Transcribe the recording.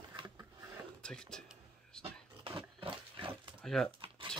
Take it to his name. I got